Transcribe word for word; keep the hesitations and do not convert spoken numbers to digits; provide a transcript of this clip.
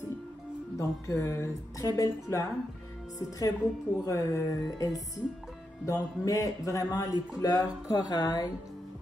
Donc, euh, très belle couleur. C'est très beau pour euh, Elsie. Donc, mais vraiment les couleurs corail,